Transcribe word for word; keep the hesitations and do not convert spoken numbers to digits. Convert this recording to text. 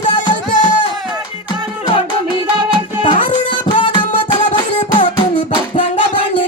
వెళ్తే రోడ్డు మీద వెళ్తే దారుణ ప్రాణమ్మ తల బయలుపోతుంది, భద్రంగా బండి.